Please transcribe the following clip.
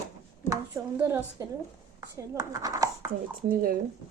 Ben şu anda rastgele şeyler Evet, Niller'in.